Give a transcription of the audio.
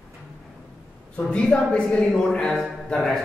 So these are basically known as the